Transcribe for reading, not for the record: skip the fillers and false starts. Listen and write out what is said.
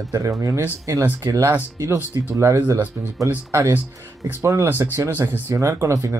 Reuniones en las que las y los titulares de las principales áreas exponen las acciones a gestionar con la finalidad.